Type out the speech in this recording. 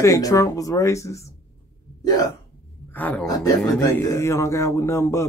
Think Trump was racist? Yeah. I don't, man. He hung out with nothing but